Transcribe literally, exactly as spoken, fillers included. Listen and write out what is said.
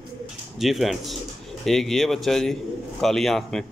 जी friends, एक ये बच्चा है जी काली आंख में।